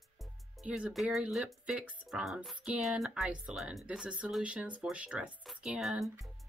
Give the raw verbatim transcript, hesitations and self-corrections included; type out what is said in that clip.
Here's a berry lip fix from Skyn Iceland. This is solutions for stressed skin.